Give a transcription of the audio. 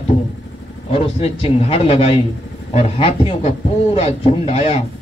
और उसने चिंगाड़ लगाई और हाथियों का पूरा झुंड आया।